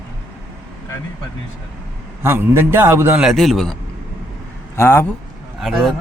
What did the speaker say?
కానీ 10 నిమిషాలు. ఉందంటే ఆపుదాం, లేకపోతే వెళ్ళిపోదాం. ఆపు.